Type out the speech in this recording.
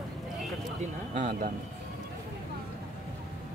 దాన్ని.